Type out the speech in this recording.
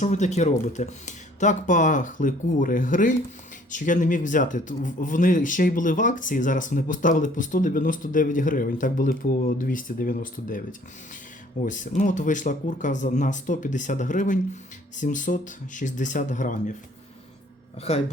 Що ви таке робите? Так пахли кури гриль, що я не міг взяти. Вони ще й були в акції, зараз вони поставили по 199 гривень, так були по 299. Ось. Ну от вийшла курка на 150 гривень, 760 грамів. Хай.